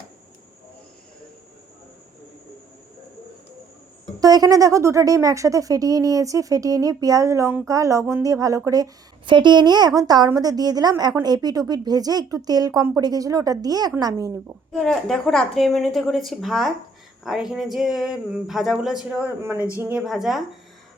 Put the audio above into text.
তো এখানে দেখো দুটো ডিম একসাথে ফেটিয়ে নিয়েছি। ফেটিয়ে নিয়ে পেঁয়াজ, লঙ্কা, লবণ দিয়ে ভালো করে ফেটিয়ে নিয়ে এখন তাওয়ার মধ্যে দিয়ে দিলাম। এখন এপিট ওপিট ভেজে একটু তেল কম পড়ে গিয়েছিলো, ওটা দিয়ে এখন নামিয়ে নেব। দেখো রাত্রে মেনুতে করেছি ভাত, আর এখানে যে ভাজাগুলো ছিল মানে ঝিঙে ভাজা।